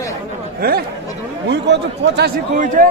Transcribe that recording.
হ্যাঁ, মুই কইছি 85 কইছে।